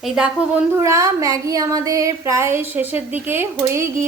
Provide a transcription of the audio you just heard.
এই দেখো বন্ধুরা, ম্যাগি আমাদের প্রায় শেষের দিকে হয়েই গিয়ে।